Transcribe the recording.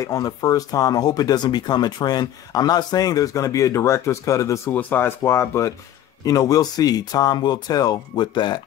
On the first time. I hope it doesn't become a trend. I'm not saying there's going to be a director's cut of the Suicide Squad, but, you know, we'll see. Time will tell with that.